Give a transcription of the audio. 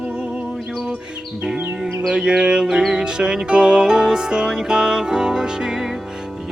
Білеє личенько, устонька гоші.